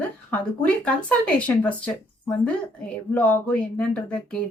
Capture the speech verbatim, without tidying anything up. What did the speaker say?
அதுக்குரிய consultation first வந்து எவ்வளோ ஆகும் என்னன்றதை கேட்டு.